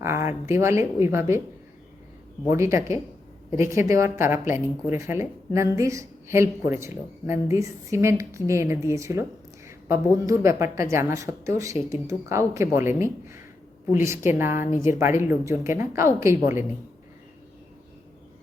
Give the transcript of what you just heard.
আর দেওয়ালে ওইভাবে বডিটাকে রেখে দেওয়ার তারা প্ল্যানিং করে ফেলে। নন্দীশ হেল্প করেছিল, নন্দীশ সিমেন্ট কিনে এনে দিয়েছিল, বা বন্ধুর ব্যাপারটা জানা সত্ত্বেও সে কিন্তু কাউকে বলেনি, পুলিশকে না, নিজের বাড়ির লোকজনকে না, কাউকেই বলেনি।